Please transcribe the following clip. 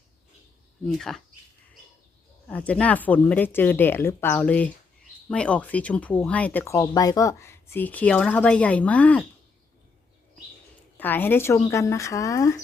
นี่ค่ะ อาจจะหน้าฝนไม่ได้เจอแดดหรือเปล่าเลย ไม่ออกสีชมพูให้แต่ขอบใบก็สีเขียวนะคะ ใบใหญ่มาก ถ่ายให้ได้ชมกันนะคะ